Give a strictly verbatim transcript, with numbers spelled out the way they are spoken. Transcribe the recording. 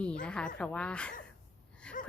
นะคะ เพราะว่า